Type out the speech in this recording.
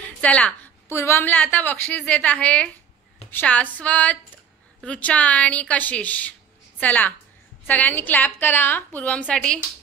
चला, पूर्वमला आता बक्षीस देत आहे शाश्वत, रुचा आणि कशिश. चला, सगळ्यांनी क्लॅप करा पूर्वमसाठी.